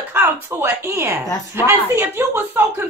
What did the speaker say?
Come to an end. That's right. And see, if you were so concerned